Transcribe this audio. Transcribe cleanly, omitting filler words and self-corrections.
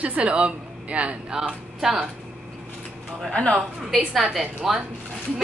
Siya sa loob. Yan. Ah, Changa. Okay, ano? Taste natin. One.